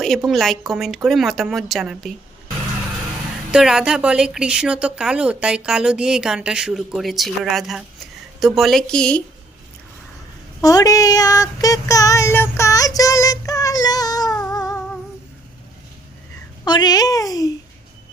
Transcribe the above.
এবং like comment করে মতামত জানাবে। তো রাধা বলে কৃষ্ণ তো কালো, তাই কালো দিয়েই গানটা শুরু করেছিল রাধা। তো বলে কি, ওরে আঁক কালো কাজল কালো, ওরে।